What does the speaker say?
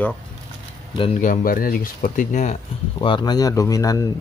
Dan gambarnya juga sepertinya warnanya dominan.